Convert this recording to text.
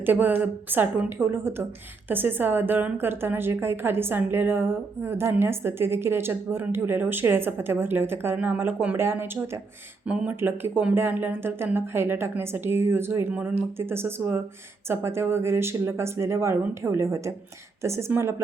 ते साठवून ठेवलं होतं. तसेच दळण करताना जे काही खाली सांडलेलं धान्य असतं ते देखील याच्यात भरून ठेवलेलं व शिळ्या चपात्या भरल्या होत्या, कारण आम्हाला कोंबड्या आणायच्या होत्या. मग म्हटलं की कोंबड्या आणल्यानंतर त्यांना खायला टाकण्यासाठी यूज होईल, म्हणून मग ते तसंच चपात्या वगैरे शिल्लक असलेल्या वाळवून ठेवल्या होत्या. तसेच मला.